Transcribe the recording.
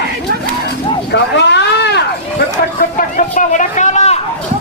Kahwa! కుత్త కుత్త కుత్త ఉడకాల.